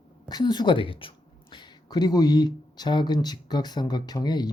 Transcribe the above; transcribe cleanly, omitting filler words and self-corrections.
큰 수가 되겠죠. 그리고 이 작은 직각삼각형의